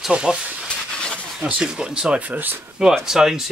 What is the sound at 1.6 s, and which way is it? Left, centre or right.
Speech, centre.